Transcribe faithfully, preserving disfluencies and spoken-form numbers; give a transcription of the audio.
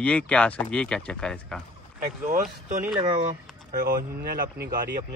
ये क्या ये क्या चक्कर है इसका? एग्जॉस्ट तो नहीं लगा हुआ, ओरिजिनल अपनी गाड़ी अपने।